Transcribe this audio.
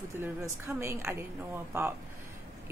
Food delivery was coming. I didn't know about,